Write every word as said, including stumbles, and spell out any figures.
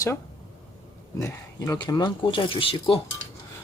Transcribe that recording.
네, 이렇게만 꽂아주시고.